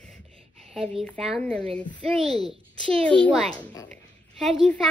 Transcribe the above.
Have you found them in 3, 2, 1? Have you found